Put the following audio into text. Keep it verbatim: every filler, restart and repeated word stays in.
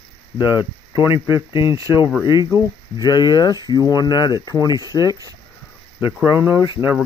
The twenty fifteen Silver Eagle J S, you won that at twenty-six. The Kronos never